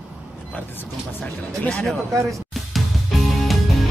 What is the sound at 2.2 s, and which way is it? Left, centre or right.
Music, centre.